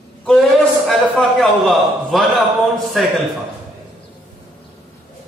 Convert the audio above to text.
Cos alpha क्या होगा? 1 upon sec alpha.